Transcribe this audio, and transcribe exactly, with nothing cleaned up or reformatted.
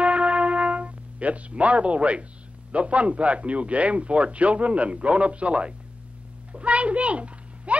It's Marble Race, the fun-packed new game for children and grown-ups alike. Mine's green.